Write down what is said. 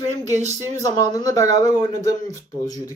Benim gençliğim zamanında beraber oynadığım bir futbolcuydu.